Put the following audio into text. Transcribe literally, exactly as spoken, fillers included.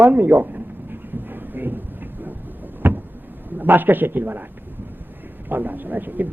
Var mı? Yok. Başka şekil var artık. Ondan sonra şekil.